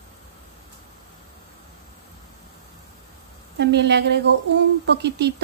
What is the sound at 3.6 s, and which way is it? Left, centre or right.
A woman's voice, right.